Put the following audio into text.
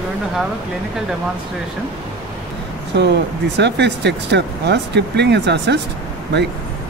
Going to have a clinical demonstration. So the surface texture or stippling is assessed by